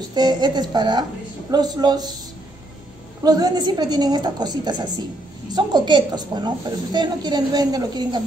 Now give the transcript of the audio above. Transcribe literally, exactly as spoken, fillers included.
Usted, este es para los, los, los duendes siempre tienen estas cositas así. Son coquetos, pues, ¿no? Pero si ustedes no quieren duende, lo quieren cambiar.